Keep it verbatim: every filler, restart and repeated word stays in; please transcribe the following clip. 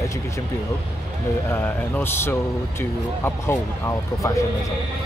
Education Bureau, uh, and also to uphold our professionalism.